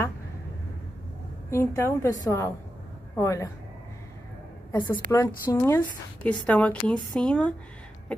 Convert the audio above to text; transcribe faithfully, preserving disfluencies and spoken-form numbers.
Então, pessoal, olha, essas plantinhas que estão aqui em cima. É